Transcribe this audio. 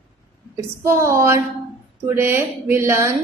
It's 4. Today we learn.